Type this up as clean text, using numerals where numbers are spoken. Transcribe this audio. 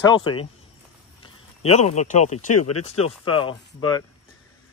Healthy. The other one looked healthy too, but it still fell. But